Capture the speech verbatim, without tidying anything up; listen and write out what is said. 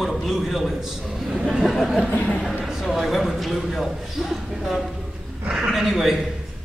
What a blue hill is. So I went with Blue Hill. Uh, anyway.